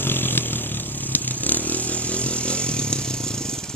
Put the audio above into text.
(no speech)